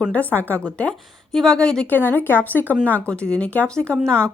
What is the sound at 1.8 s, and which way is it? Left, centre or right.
Speech, left.